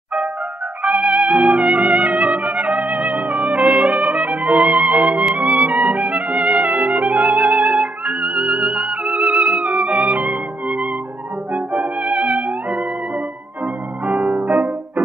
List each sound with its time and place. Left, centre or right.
0.8 s music: centre
14.0 s music: right